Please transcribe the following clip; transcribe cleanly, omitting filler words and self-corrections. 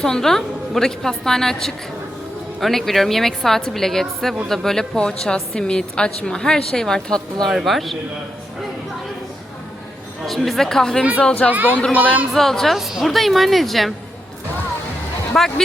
Sonra buradaki pastane açık. Örnek veriyorum, yemek saati bile geçse burada böyle poğaça, simit, açma, her şey var, tatlılar var. Şimdi biz de kahvemizi alacağız, dondurmalarımızı alacağız. Buradayım anneciğim. Bak.